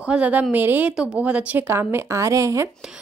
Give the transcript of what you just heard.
ज़्यादा मेरे तो बहुत अच्छे काम में आ रहे हैं।